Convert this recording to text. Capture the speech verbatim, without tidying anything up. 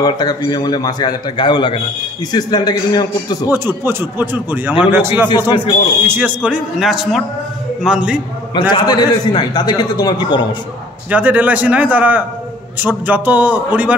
হাজার টাকা প্রিমিয়াম হলে মাসে হাজার টাকা গায়েও লাগে না। ইসিএস প্ল্যানটা কি তুমি এখন করতেছো? প্রচুর প্রচুর প্রচুর করি। আমার ম্যাক্সিমাম প্রথম ইসিএস করি, ন্যাচ মোড মান্থলি। মানে যাদের এলআইসি নাই তাদের ক্ষেত্রে তোমার কি পরামর্শ? যাদের এলআইসি নাই তারা যত পরিবার।